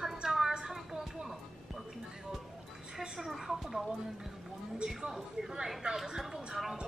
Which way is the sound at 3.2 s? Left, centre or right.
Centre.